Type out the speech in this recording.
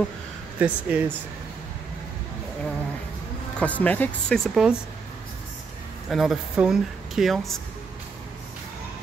This is cosmetics, I suppose. Another phone kiosk.